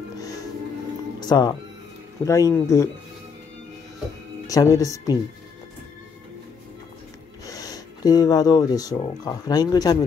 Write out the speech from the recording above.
さあ、フライングキャメルスピン。これはどうでしょうか。フライングキャメ